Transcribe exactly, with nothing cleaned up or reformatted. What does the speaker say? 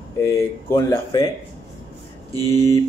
eh, con la fe. Y